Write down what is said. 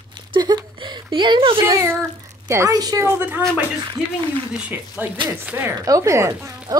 Yeah, I didn't open this. Share. Yes. I share all the time by just giving you the shit. Like this, there. Open it.